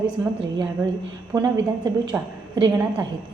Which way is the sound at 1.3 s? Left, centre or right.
Centre.